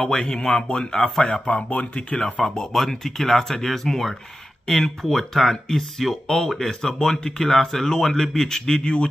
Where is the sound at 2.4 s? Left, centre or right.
Centre.